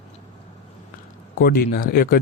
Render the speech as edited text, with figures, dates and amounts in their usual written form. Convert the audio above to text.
Kodinar.